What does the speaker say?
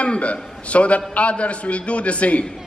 Remember, so that others will do the same.